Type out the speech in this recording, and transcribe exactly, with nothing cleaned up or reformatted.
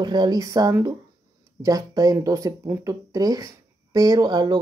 Realizando, ya está en doce punto tres, pero ha logrado.